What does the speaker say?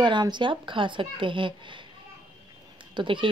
आराम से आप खा सकते हैं। तो देखिए।